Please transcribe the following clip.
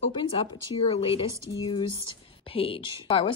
Opens up to your latest used page. I was